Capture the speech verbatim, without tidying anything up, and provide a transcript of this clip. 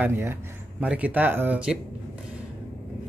Ya. Mari kita uh, cip.